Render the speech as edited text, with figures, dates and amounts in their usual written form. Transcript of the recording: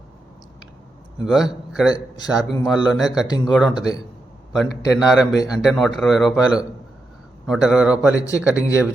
ఇంకో ఇక్కడ shopping మాల్లోనే cutting కూడా ఉంటుంది. 10 RMB అంటే 120 రూపాయలు. 120 రూపాయలు ఇచ్చి కటింగ్.